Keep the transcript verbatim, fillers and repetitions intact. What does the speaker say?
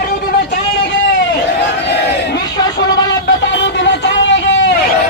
ಅರಿವು ದಿನಾಚರಣೆಗೆ, ವಿಶ್ವ ಸುಲಭ ಲಭ್ಯತೆ ಅರಿವು ದಿನಾಚರಣೆಗೆ.